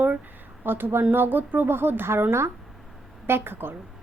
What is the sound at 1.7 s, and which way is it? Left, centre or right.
Speech, right.